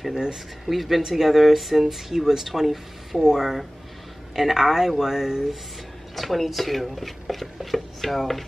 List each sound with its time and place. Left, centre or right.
0.1 s speech: centre
0.7 s speech: centre
6.1 s speech: centre